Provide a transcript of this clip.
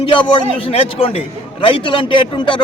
పంజాబ్ వాళ్ళని చూసి నేర్చుకోండి. రైతులంటే ఎట్టుంటారో.